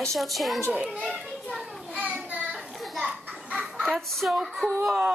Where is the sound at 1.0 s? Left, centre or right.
Centre.